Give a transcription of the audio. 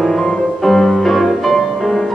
(no speech)